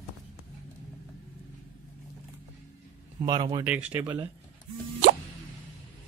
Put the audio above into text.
12.1 stable है।